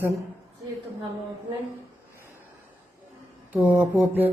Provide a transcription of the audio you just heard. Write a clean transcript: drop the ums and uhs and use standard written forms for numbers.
জি, তো ভালো, আপনি? তো আপু, আপনি